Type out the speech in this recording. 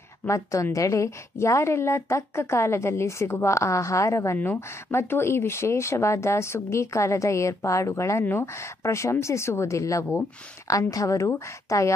ಮತ್ತೊಂದೆಡೆ ಯಾರೆಲ್ಲ ತಕ್ಕ ಕಾಲದಲ್ಲಿ ಸಿಗುವ ಆಹಾರವನ್ನು ಮತ್ತು ಈ ವಿಶೇಷವಾದ ಸುಗ್ಗಿ ಕಾಲದ ಏರ್ಪಾಡುಗಳನ್ನು ಪ್ರಶಂಸಿಸುವುದಿಲ್ಲವೋ ಅಂಥವರು.